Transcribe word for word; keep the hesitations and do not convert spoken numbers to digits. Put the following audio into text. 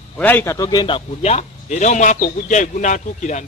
Olabika togenda kulya, era omwaka ogujja we gunaatuukira.